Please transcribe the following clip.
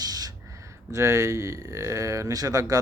যেই নিষেধাজ্ঞা।